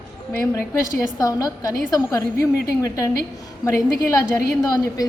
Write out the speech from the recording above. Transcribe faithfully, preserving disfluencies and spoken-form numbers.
మేము రిక్వెస్ట్ చేస్తూ ఉన్నాం, కనీసం ఒక రివ్యూ మీటింగ్ పెట్టండి, మరి ఎందుకు ఇలా జరిగిందో అని చెప్పేసి.